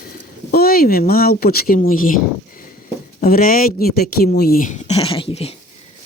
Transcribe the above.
Ой, ви, мавпочки мої. Вредні такі мої. Ай ви.